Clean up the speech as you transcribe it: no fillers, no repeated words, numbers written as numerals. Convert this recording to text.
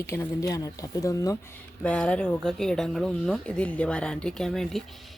ഇരിക്കണതിന്റെയാണ് കേട്ടോ. അപ്പോൾ ഇതൊന്നും വേറെ രോഗ കീടങ്ങളൊന്നും ഇതില്ല, വരാണ്ടിരിക്കാൻ വേണ്ടി.